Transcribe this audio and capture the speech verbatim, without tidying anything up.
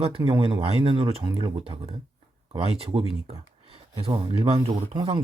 같은 경우에는 y는으로 정리를 못 하거든. 그러니까 y 제곱이니까. 그래서 일반적으로 통상.